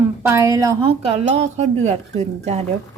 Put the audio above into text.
ไปแล้วเราก็รอเขาเดือดขึ้นจ้ะเดี๋ยว